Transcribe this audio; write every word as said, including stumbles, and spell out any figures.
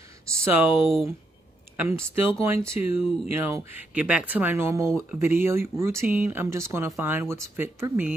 So I'm still going to, you know, get back to my normal video routine. I'm just gonna find what's fit for me.